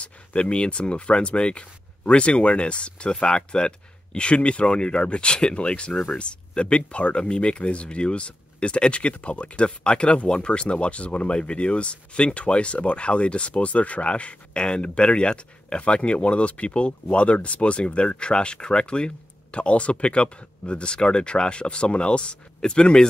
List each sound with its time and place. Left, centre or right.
0.0 s speech: left